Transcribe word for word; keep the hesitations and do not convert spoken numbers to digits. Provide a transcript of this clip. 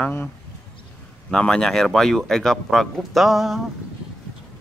Namanya Herbayu Ega Pragupta.